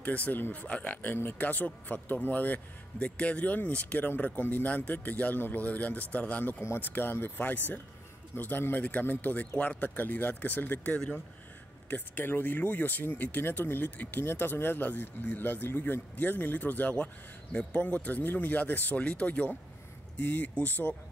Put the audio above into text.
Que es en mi caso, factor 9 de Kedrion, ni siquiera un recombinante, que ya nos lo deberían de estar dando como antes que daban de Pfizer. Nos dan un medicamento de cuarta calidad, que es el de Kedrion, que lo diluyo, y 500 unidades las diluyo en 10 mililitros de agua, me pongo 3000 unidades solito yo y uso.